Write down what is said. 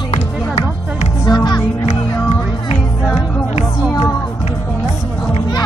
Dans les méandres des inconscients.